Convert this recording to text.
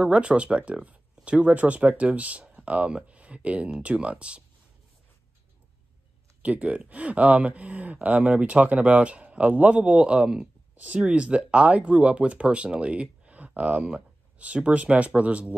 Retrospective. Two retrospectives in 2 months. Get good. I'm going to be talking about a lovable series that I grew up with personally, Super Smash Bros.